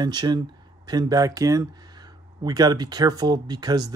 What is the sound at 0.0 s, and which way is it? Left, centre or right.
Speech, centre.